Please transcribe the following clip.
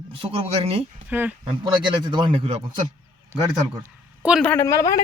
सुखरूप घरी नाही. आणि पुन्हा गेल्या तिथं भांडण केलं आपण. चल, गाडी चालू कर. कोण भांडण? मला भांडण.